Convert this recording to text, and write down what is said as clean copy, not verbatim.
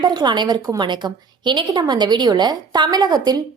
நண்பர்கள் அனைவருக்கும் வணக்கம். இன்னைக்கு நம்ம அந்த வீடியோல தமிழகத்தில்